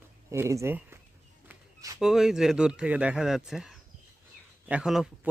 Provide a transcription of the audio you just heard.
এই যে ওই যে দূর থেকে দেখা যাচ্ছে, এখনো।